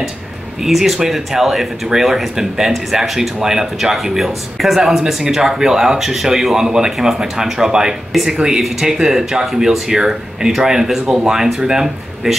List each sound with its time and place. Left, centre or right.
0.7 s speech: centre